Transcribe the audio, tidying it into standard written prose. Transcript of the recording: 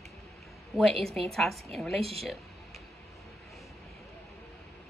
What is being toxic in a relationship?